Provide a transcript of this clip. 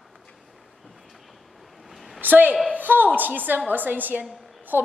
所以后其身而身先，后。